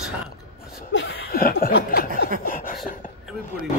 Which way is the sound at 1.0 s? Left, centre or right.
Left.